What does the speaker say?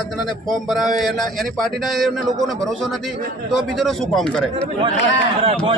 જણાને ફોર્મ ભરાવે, એની પાર્ટીના એમને લોકોને ભરોસો નથી તો બીજાનો શું કામ કરે?